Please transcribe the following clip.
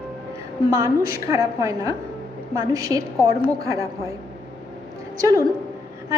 মানুষ খারাপ হয় না, মানুষের কর্ম খারাপ হয়। চলুন।